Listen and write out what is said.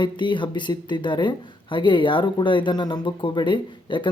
ಮಾಹಿತಿ ಹಬ್ಬಿಸುತ್ತಿದ್ದಾರೆ. ಹಾಗೆ ಯಾರು ಕೂಡ ಇದನ್ನು ನಂಬಕ್ಕೆ ಹೋಗಬೇಡಿ. ಯಾಕಂದರೆ.